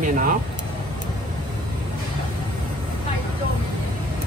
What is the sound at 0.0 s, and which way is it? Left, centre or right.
Speech, right.